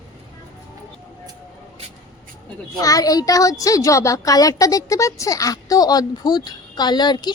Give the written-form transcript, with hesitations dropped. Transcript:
আর এইটা হচ্ছে জবা, কালারটা দেখতে পাচ্ছে, এত অদ্ভুত কালার, কি।